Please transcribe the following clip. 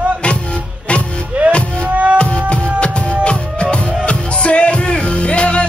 C'est.